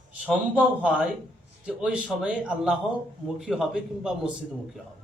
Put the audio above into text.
সম্ভব হয় যে ওই সময়ে আল্লাহ মুখী হবে কিংবা মসজিদমুখী হবে।